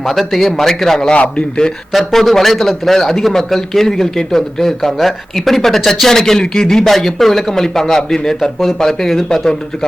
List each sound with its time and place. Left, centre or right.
0.1 s a man's voice: centre
1.1 s a man's voice: left
1.9 s a man's voice: centre